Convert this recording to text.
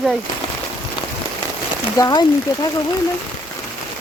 যাই, যা হয় নিতে থাকো, বুঝলে।